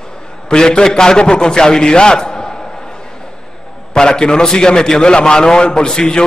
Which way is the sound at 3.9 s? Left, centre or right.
Left.